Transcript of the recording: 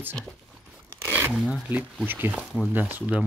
На липучке. Вот, да, сюда.